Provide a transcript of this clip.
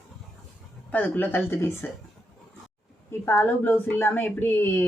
இப்போ அதுக்குள்ளே கழுத்து பீஸு. இப்போ அளவு ப்ளவுஸ் இல்லாமல் எப்படி